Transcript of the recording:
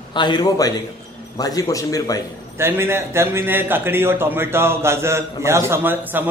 हा, हिरवं पाहिजे, भाजी कोशिंबीर पाहिजे. त्यामीने काकडी और टोमॅटो, गाजर या.